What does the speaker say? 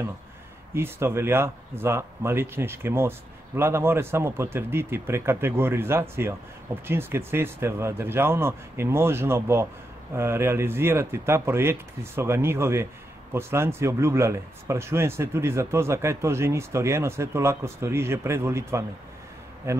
Isto velja za Malečniški most. Vlada mora samo potrditi prekategorizacijo občinske ceste v državno in možno bo realizirati ta projekt, ki so ga njihovi poslanci obljubljali. Sprašujem se tudi zato, zakaj to že ni storjeno, saj to lahko stori že pred volitvami.